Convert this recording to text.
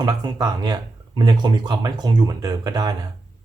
ความรักต่างๆเนี่ยมันยังคงมีความมั่นคงอยู่เหมือนเดิมก็ได้นะ